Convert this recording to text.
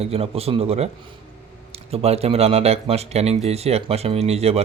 একজনা পছন্দ করে। তো বাড়িতে আমি রান্নাটা 1 মাস ট্রেনিং দিয়েছি, 1 মাস আমি নিজে।